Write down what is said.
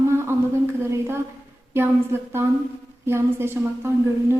Ama anladığım kadarıyla yalnızlıktan, yalnız yaşamaktan gönlü